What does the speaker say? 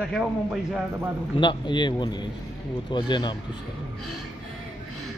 क्या वो मुंबई से आया था बाद में? ना, ये वो नहीं है, वो तो अजय नाम तो उसका।